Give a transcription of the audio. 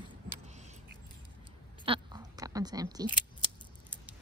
Uh oh, that one's empty.